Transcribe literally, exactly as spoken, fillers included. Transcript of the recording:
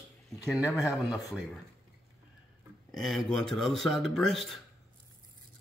You can never have enough flavor. And going to the other side of the breast.